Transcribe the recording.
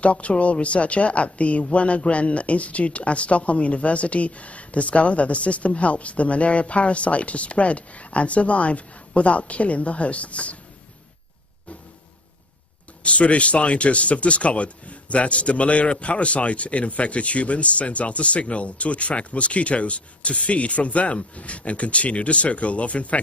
Doctoral researcher at the Wenner-Gren Institute at Stockholm University discovered that the system helps the malaria parasite to spread and survive without killing the hosts. Swedish scientists have discovered that the malaria parasite in infected humans sends out a signal to attract mosquitoes to feed from them and continue the circle of infection.